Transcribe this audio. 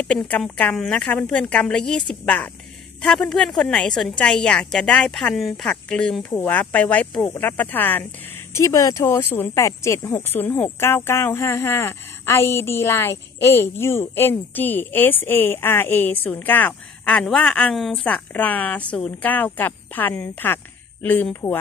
เป็นกำๆนะคะเพื่อนๆกำละ20 บาทถ้าเพื่อนๆคนไหนสนใจอยากจะได้พันธุ์ผักลืมผัวไปไว้ปลูกรับประทานที่เบอร์โทร 0876069955 ID Line AUNGSARA 09 อ่านว่าอังสรา09กับพันธุ์ผักลืมผัว